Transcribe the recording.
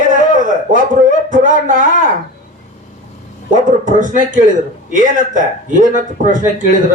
ಏನಾಗ್ತದ? ಒಬ್ರು ಪುರಾಣ ಒಬ್ರು ಪ್ರಶ್ನೆ ಕೇಳಿದ್ರು. ಏನಂತ? ಏನಂತ ಪ್ರಶ್ನೆ ಕೇಳಿದ್ರು?